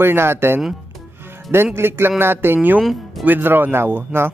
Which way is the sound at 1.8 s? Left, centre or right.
Right.